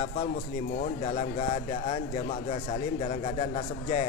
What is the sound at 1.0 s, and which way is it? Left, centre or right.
A man's voice, left.